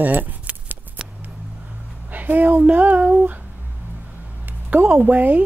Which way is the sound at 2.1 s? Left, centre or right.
Right.